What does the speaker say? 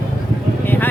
Hey, hi.